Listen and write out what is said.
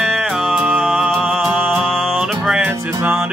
All the branches on.